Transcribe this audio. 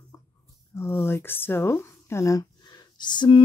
Like so. Kind of